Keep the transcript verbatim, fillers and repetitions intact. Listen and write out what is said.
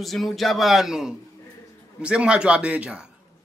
Zinu jabanu mzee mhajo abeja.